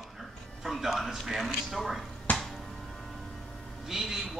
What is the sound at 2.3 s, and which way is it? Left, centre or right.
Music, left.